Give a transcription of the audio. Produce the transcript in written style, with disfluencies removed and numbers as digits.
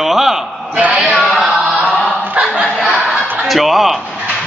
9号。没有。 9号。